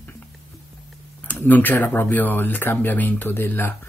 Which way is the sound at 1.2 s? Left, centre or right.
Left.